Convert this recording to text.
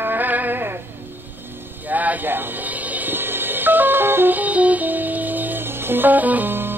Yeah.